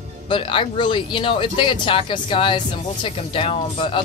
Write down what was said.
But I really, you know, if they attack us, guys, then we'll take them down. But